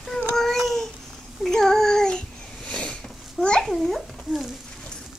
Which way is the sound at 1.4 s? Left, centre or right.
Centre.